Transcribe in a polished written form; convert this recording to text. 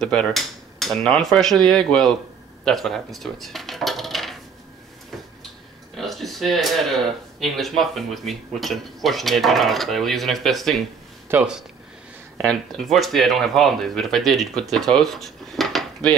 The better. The non-fresher the egg, well, that's what happens to it. Now let's just say I had a English muffin with me, which unfortunately I do not, but I will use the next best thing, toast. And unfortunately I don't have hollandaise, but if I did, you'd put the toast, the